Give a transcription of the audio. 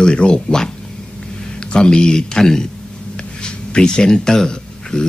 ด้วยโรคหวัด ก็มีท่านพรีเซนเตอร์หรือ